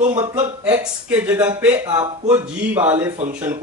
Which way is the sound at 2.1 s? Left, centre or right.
Centre.